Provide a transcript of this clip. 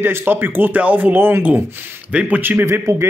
É stop curto, é alvo longo. Vem pro time, vem pro game.